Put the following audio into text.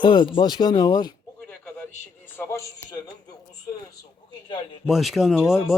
Evet, başka ne var? Bugüne kadar işlediği savaş suçlarının ve uluslararası hukuk ihlallerinin Başka ne var?